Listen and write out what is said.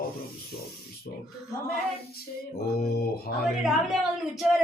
സ്തോത്രം, സ്തോത്രം, സ്തോത്രം. ആമേൻ. ഓ. അവര് രാവിലെ മുതൽ ഉച്ചവരെ.